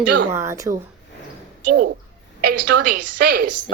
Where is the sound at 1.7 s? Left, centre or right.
Right.